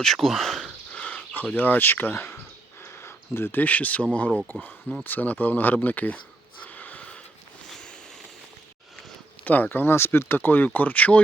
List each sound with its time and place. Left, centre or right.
0.0 s speech: centre
0.9 s speech: left
4.5 s speech: left
6.7 s a sound: left
9.4 s speech: left